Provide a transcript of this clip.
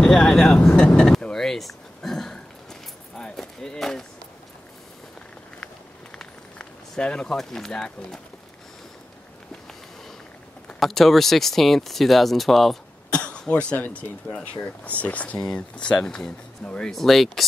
Yeah, I know. No worries. All right, it is 7 o'clock exactly. October 16th, 2012. Or 17th, we're not sure. 16th, 17th. No worries. Lake